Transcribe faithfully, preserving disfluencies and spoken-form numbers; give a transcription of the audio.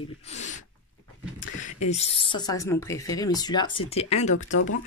Et ça, ça reste mon préféré. Mais celui-là, c'était un d'octobre.